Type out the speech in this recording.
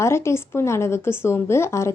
அரை டீஸ்பூன் அளவுக்கு சோம்பு, அரை